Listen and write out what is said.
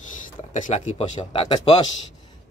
Tak tes lagi bos ya. Tak tes bos.